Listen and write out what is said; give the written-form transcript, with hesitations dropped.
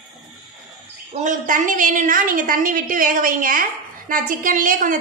உங்களுக்கு தண்ணி வேணும்னா நீங்கள் தண்ணி விட்டு வேக வைங்க. நான் சிக்கன்லேயே கொஞ்சம்